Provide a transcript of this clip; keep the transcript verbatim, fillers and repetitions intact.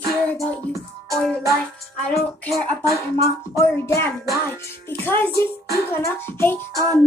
Care about you or your life. I don't care about your mom or your dad. Why? Because if you're gonna hate on